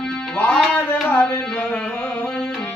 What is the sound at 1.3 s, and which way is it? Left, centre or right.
Music, centre.